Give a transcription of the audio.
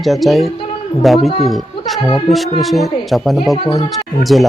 যাচাইয়ের দাবিতে সমাবেশ করেছে চাঁপাইনবাবগঞ্জ জেলা।